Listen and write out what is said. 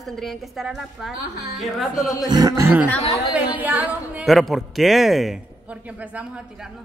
Tendrían que estar a la par. Ajá. ¿Qué rato los Estamos peleados, ¿Pero por qué? Porque empezamos a tirarnos.